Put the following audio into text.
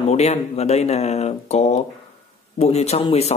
Màu đen và đây là có bộ nhớ trong 16.